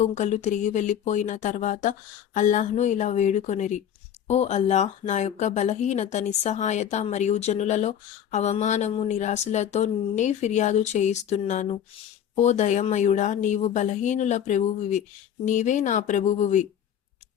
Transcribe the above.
కుంకలు తిరిగి వెళ్ళిపోయిన తర్వాత అల్లాహ్ను ఇలా వేడుకొనిరి: ఓ అల్లాహ్! నా యొక్క బలహీనత, నిస్సహాయత మరియు జనులలో అవమానము, నిరాశలతో నిన్నే ఫిర్యాదు చేయిస్తున్నాను. ఓ దయామయుడా! నీవు బలహీనుల ప్రభువువి, నీవే నా ప్రభువువి.